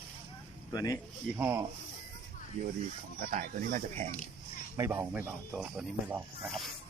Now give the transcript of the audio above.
ตัวนี้ยี่ห้อ DOD ของกระต่ายตัวนี้น่าจะแพง ไม่เบาไม่เบาตัวนี้ไม่เบานะครับ